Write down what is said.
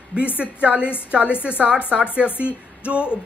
20 से 40, 40 से 60, 60 से 80, जो